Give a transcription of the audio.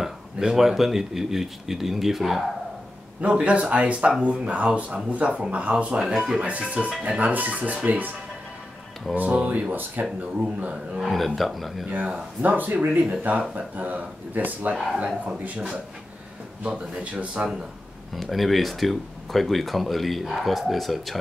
Then what happened? You didn't give already? No, because I start moving my house. I moved out from my house, so I left it at my sister's, another sister's place. Oh. So it was kept in the room lah, you know. In the dark lah, yeah. Yeah. Not say really in the dark, but there's light condition, but not the natural sun lah. Anyway, it's still quite good you come early because there's a chance.